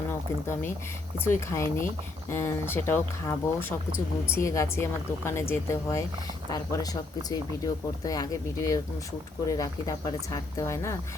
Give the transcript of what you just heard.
কিন্তু আমি কিছুই খাইনি, সেটাও খাবো। সব কিছু গুছিয়ে গাছিয়ে আমার দোকানে যেতে হয়, তারপরে সব কিছুই ভিডিও করতে হয়। আগে ভিডিও এরকম শ্যুট করে রাখি, তারপরে ছাড়তে হয় না।